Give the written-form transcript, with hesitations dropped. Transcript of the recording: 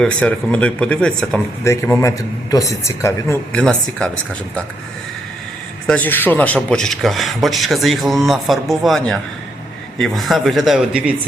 Дивився, рекомендую подивитися, там деякі моменти досить цікаві. Ну, для нас цікаві, скажімо так. Значить, що наша бочечка? Бочечка заїхала на фарбування, і вона виглядає, от дивіться.